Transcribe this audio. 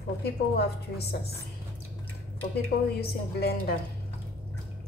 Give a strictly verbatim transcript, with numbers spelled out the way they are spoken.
For people who have juicers, for people using blender.